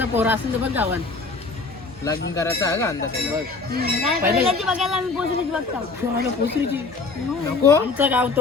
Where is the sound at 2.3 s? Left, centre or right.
Centre.